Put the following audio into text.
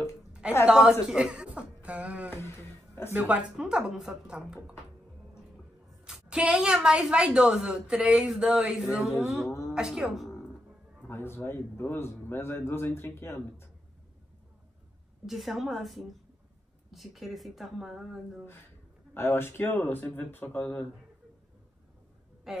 É toque. Pode ser toque. Tanto. É assim. Meu quarto não tá bagunçado, tá um pouco. Quem é mais vaidoso? 3, 2, 3, 2, 1. Acho que eu. Mais vaidoso? Mais vaidoso entra em que âmbito? De se arrumar, assim. De querer sempre estar arrumado. Ah, eu acho que eu sempre venho por sua causa. É.